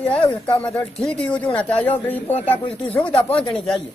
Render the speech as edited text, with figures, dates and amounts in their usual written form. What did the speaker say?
है, उसका मतलब ठीक यूज होना चाहिए और गरीबों तक उसकी सुविधा पहुंचनी चाहिए।